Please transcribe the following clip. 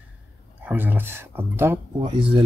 حجرة الضغط وإزالة.